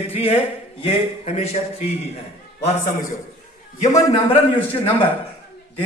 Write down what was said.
3 है, ये हमेशा 3 ही है। बात समझो, यमन नंबरन युस नंबर।